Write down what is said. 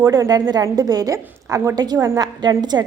കൂടെ ഉണ്ടായിരുന്ന 2 പേര് അങ്ങോട്ടേക്ക് വന്ന 2.